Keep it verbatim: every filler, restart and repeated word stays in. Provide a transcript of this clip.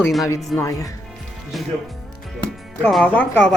Навіть знає. Кава, кава.